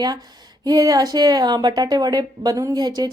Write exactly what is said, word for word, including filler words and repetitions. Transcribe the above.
हे असे बटाटे वडे बनवून घ्यायचे.